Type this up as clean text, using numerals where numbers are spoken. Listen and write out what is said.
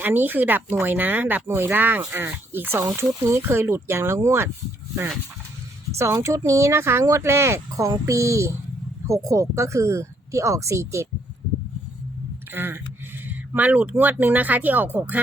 อันนี้คือดับหน่วยนะ ดับหน่วยล่าง อีกสองชุดนี้เคยหลุดอย่างละงวด สองชุดนี้นะคะ งวดแรกของปี 66ก็คือที่ออก 47มาหลุดงวดหนึ่งนะคะ ที่ออก